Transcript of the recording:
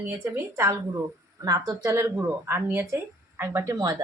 নিয়েছি আমি চাল গুঁড়ো, মানে আতপ চালের গুঁড়ো, আর নিয়েছি এক বাটি ময়দা।